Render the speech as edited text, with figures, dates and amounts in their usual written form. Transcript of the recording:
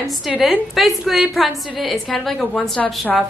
Student. Basically, Prime Student is kind of like a one-stop shop.